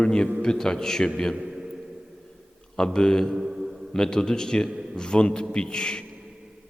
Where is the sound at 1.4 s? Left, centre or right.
Centre.